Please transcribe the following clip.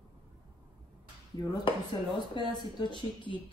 Yo los puse los pedacitos chiquitos.